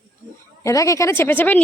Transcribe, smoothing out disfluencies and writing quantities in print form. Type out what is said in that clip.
এ দেখ এখানে চেপে চেপে।